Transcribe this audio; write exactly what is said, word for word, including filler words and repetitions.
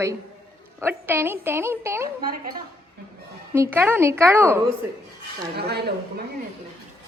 ઓ ટેણી ટેણી ટેણી, નીકાળો નીકાળો.